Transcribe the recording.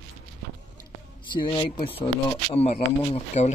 Si ven ahí, pues solo amarramos los cables.